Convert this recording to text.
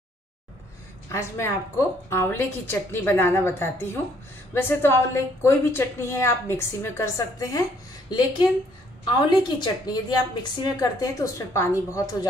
आज मैं आपको आंवले की चटनी बनाना बताती हूँ। वैसे तो आंवले कोई भी चटनी है आप मिक्सी में कर सकते हैं, लेकिन आंवले की चटनी यदि आप मिक्सी में करते हैं तो उसमें पानी बहुत हो जाता।